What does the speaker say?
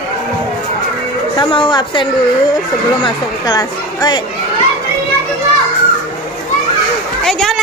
Saya mau absen dulu sebelum masuk ke kelas. Oi. Jangan.